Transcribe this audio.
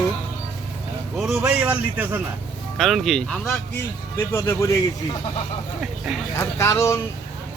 গরু ভাই এবার নিতেছে না। কারণ কি? আমরা কি বিপদে পড়ে গেছি, আর কারণ।